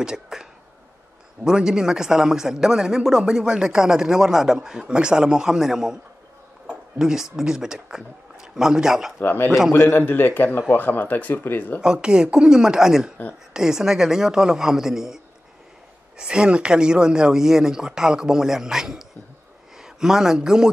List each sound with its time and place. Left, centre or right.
0.0 s a sound: centre
1.4 s a man's voice: centre
7.0 s a man's voice: centre
9.2 s a man's voice: left
11.8 s a man's voice: centre